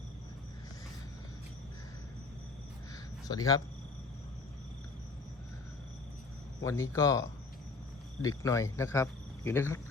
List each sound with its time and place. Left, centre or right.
3.2 s speech: centre
6.7 s speech: centre